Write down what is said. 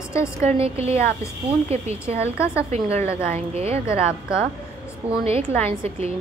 Test करने के लिए आप स्पून के पीछे हल्का सा फिंगर लगाएंगे। अगर आपका स्पून एक लाइन से क्लीन।